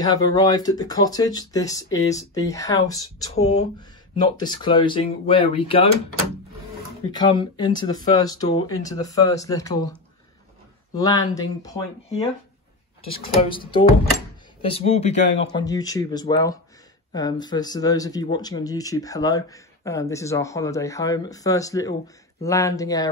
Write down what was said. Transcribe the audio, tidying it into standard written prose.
We have arrived at the cottage. This is the house tour, not disclosing where we go. We come into the first door, into the first little landing point here. Just close the door. This will be going up on YouTube as well. For those of you watching on YouTube, hello. This is our holiday home. First little landing area.